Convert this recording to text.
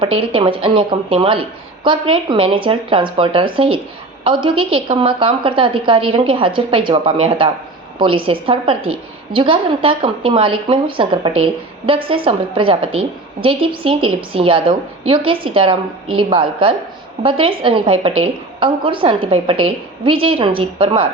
પટેલ તેમજ અન્ય કંપની માલિક, corporate manager, transporter સહિત ઔદ્યોગિક એકમમાં કામ કરતા અધિકારી રંગે હાથ ઝડપાઈ જવા પામ્યા હતા. પોલીસે સ્થળ પરથી જુગાર રમતા કંપની માલિક મેહુલ શંકર પટેલ, દક્ષેશ અમૃત પ્રજાપતિ, જયદીપસિંહ દિલીપસિંહ યાદવ, યોગેશ સીતારામ લિબાલકર, ભદ્રેશ અનિલભાઈ પટેલ, અંકુર શાંતિભાઈ પટેલ, વિજય રણજીત પરમાર.